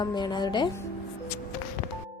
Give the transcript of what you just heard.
അമ്മയാണ് അവിടെ.